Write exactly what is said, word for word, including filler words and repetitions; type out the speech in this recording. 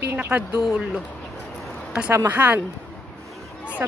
Pinakadulo. Kasamahan. Sa